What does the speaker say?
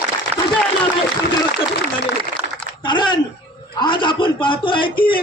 कशा नालायक सरकार आतापर्यंत झालेले? कारण आज आपण पाहतोय की.